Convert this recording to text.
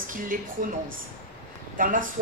Lorsqu'il les prononce. Dans la